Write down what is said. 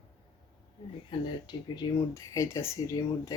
এখানে TV remote দেখাইতেছি, remote.